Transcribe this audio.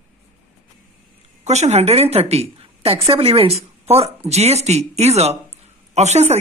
Question 130. Taxable events for GST is a options are.